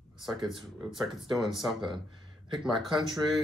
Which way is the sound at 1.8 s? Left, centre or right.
Centre.